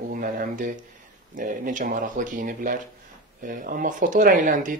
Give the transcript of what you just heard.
Ulu nənəmdir. Necə maraqlı geyiniblər. Amma foto rəngləndi.